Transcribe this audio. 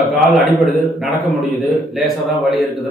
கால் அடிபடுது, நடக்க முடியுது, லேசாக தான் வலி இருக்குது.